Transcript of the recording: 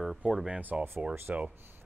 Portabandsaw for. So